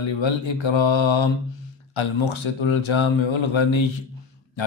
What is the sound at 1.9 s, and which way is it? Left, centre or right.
Speech, left.